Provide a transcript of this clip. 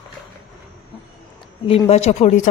लिंबाच्या फोडीचा.